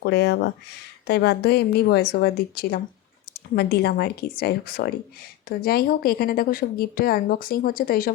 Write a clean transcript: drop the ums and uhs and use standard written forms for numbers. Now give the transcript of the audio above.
করে যাওয়া, তাই বাধ্য হয়ে এমনি ভয়েস ওভার দিচ্ছিলাম, মানে দিলাম আর কি। যাই হোক, সরি। তো যাই হোক, এখানে দেখো সব গিফটের আনবক্সিং হচ্ছে, তাই সব।